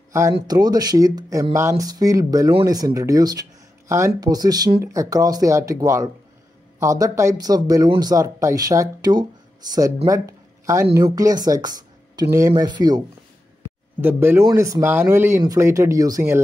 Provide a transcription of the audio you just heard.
And through the sheath, a Mansfield balloon is introduced and positioned across the aortic valve. Other types of balloons are Tyshak 2, Sedmet, and Nucleus X, to name a few. The balloon is manually inflated using a